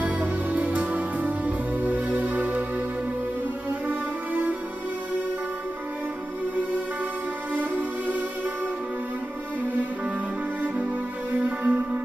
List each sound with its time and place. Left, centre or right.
0.0 s music: right
3.8 s music: right
11.3 s music: right